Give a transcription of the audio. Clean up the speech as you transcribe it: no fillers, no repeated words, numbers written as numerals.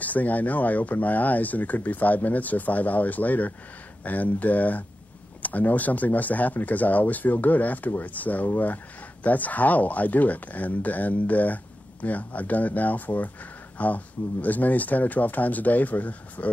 Thing I know, I open my eyes, and it could be 5 minutes or 5 hours later, and I know something must have happened because I always feel good afterwards. So that's how I do it, and yeah, I've done it now for as many as 10 or 12 times a day for